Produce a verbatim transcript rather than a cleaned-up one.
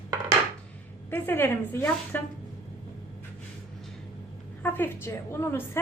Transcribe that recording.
Bezelerimizi yaptım. Hafifçe ununu